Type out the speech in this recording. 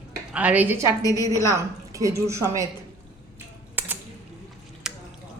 আর এই যে চাটনি দিয়ে দিলাম খেজুর সমেত।